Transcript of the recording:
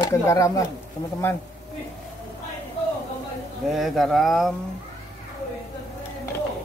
Garam lah teman-teman. Okey, garam.